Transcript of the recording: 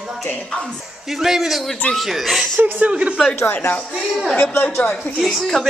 You've made me look ridiculous. So we're going to blow dry it now. We're going to blow dry it quickly. Come.